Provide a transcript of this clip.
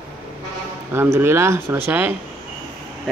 Alhamdulillah selesai.